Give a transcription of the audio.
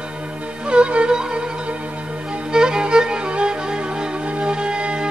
(no speech)